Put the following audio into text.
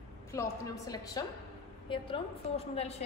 Platinum Selection heter de, för årsmodell.